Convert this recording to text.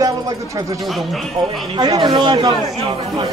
That was like the transition was a I didn't realize that was.